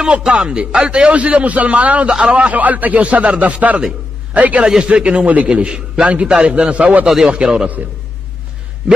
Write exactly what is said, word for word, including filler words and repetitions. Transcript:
مقام دی. هلته یو څه د مسلمانانو د ارواحو هلته کې یو صدر دفتر دی، هغې کې رجسټر کې نوم ولیکل شي، پلان کې تاریخ دنه سوت او دې وخت کې راورسېد.